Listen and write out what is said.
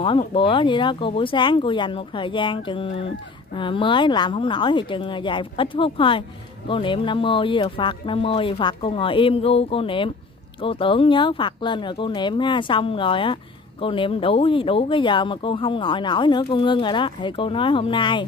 Mỗi một bữa vậy đó, cô buổi sáng cô dành một thời gian chừng mới làm không nổi thì chừng vài ít phút thôi, cô niệm Nam Mô Di Đà Phật, Nam Mô Di Phật, cô ngồi im gu cô niệm, cô tưởng nhớ Phật lên rồi cô niệm ha. Xong rồi á, cô niệm đủ cái giờ mà cô không ngồi nổi nữa, cô ngưng rồi đó, thì cô nói hôm nay.